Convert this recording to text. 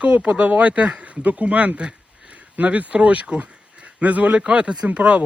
Подавайте документи на відстрочку. Не зволікайте цим правом.